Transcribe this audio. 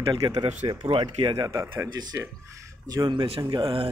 के तरफ से प्रोवाइड किया जाता था, जिससे जीवन में।